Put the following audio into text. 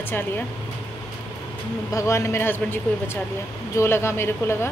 बचा लिया, भगवान ने मेरे हस्बैंड जी को भी बचा लिया। जो लगा मेरे को लगा।